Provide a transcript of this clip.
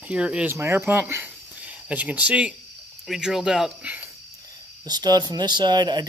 Here is my air pump. As you can see, we drilled out the stud from this side. I